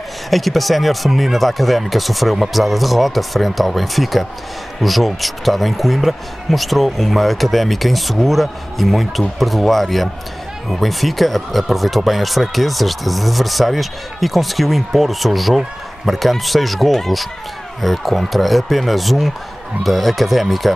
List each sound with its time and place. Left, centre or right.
0.3 s speech: centre